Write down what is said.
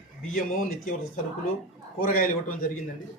బియ్యము, నిత్యావసర సరుకులు, కూరగాయలు ఇవ్వటం జరిగిందండి.